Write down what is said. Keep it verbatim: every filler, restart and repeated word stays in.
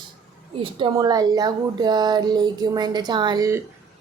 ഇഷ്ടമുള്ള എല്ലാ കൂട്ടുകാരിലേക്കും എന്റെ ചാനൽ.